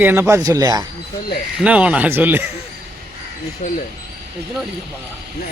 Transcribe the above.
என்ன பார்த்து சொல்லியா? நீ சொல்லு. என்ன வேணாம் சொல்லு. நீ சொல்லு. எத்தனை வாட்டி கேட்பாங்க?